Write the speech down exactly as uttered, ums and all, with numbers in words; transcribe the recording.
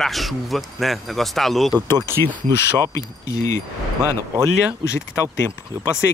Chuva, né? O negócio tá louco. Eu tô aqui no shopping e, mano, olha o jeito que tá o tempo. Eu passei